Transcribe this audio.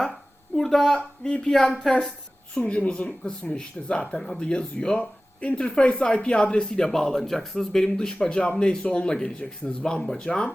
Burada VPN test sunucumuzun kısmı işte zaten adı yazıyor. Interface IP adresiyle bağlanacaksınız. Benim dış bacağım neyse onunla geleceksiniz. WAN bacağım.